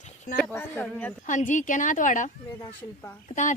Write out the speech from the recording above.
हां जी, क्या नांऽ थुआढ़ा? मेरा नांऽ शिल्पा। कतां?